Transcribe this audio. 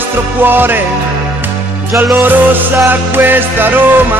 Cuore, giallorossa questa Roma.